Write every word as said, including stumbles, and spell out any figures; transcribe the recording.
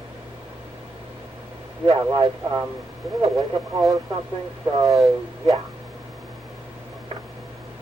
Yeah, like, um, this is a wake-up call or something, so, yeah.